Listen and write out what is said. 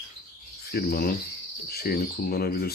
Firmanın şeyini kullanabilirsiniz.